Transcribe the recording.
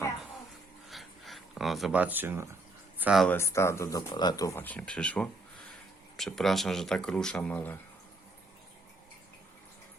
O, zobaczcie, no, całe stado do peletu właśnie przyszło. Przepraszam, że tak ruszam, ale.